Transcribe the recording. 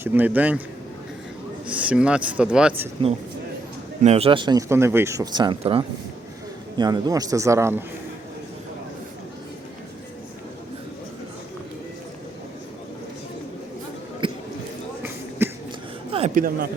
Вихідний день, 17:20, ну, невже ще ніхто не вийшов в центр, а? Я не думаю, що це зарано. А, підемо на.